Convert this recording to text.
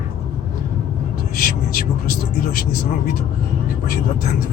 To jest śmieci, po prostu ilość niesamowita. Chyba się da tędy.